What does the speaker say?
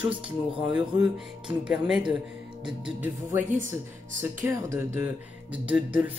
Chose qui nous rend heureux, qui nous permet de vous voyez ce cœur, de le